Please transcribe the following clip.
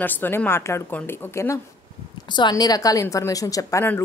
ఓనర్స్తోనే మాట్లాడుకోండి, ఓకేనా. సో అన్ని రకాల ఇన్ఫర్మేషన్ చెప్పాను. అండ్.